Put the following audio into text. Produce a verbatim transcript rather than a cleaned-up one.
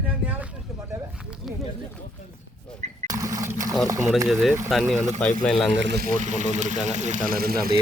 Work முடிஞ்சது. தண்ணி வந்து பைப் லைனில் அங்கேருந்து போட்டு கொண்டு வந்திருக்காங்க. வீட்டான இருந்து அப்படியே.